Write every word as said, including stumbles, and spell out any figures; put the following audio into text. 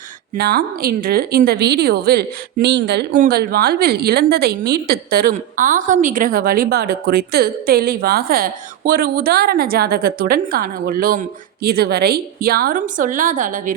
நாம் இன்று இந்த வீடியோவில் நீங்கள் உங்கள் வாழ்வில் இழந்ததை மீட்டுத் தரும் ஆகமி கிரக வழிபாடு குறித்து தெளிவாக ஒரு உதாரண ஜாதகத்துடன் காண உள்ளோம். இதுவரை யாரும் சொல்லாத அளவிற்கு.